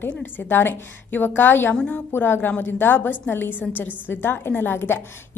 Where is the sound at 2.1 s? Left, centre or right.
Left.